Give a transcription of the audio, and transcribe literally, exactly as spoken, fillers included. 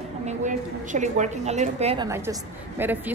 I mean, we're actually working a little bit, and I just made a few.